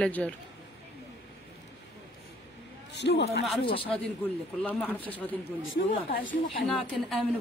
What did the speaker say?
ديالو. شنو وقع؟ ما عرفتش اش غادي نقول لك، والله ما عرفتش اش غادي نقول لك. شنو وقع؟ شنو وقع؟ حنا كنامنوا.